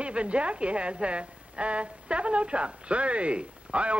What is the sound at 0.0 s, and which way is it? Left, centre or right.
A woman's voice, right.